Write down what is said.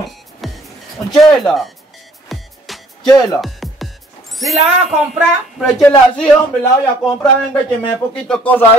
Chela. Chela. Si la vas a comprar. Pero Chela, sí, hombre, la voy a comprar. Venga, écheme poquito cosas.